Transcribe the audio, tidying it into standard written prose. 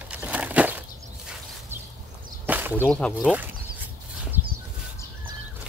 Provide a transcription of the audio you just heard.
모종삽으로.